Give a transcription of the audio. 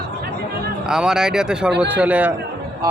আমার আইডিয়াতে সর্বোচ্চ হলে।